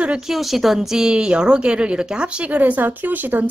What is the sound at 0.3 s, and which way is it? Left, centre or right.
Speech, centre.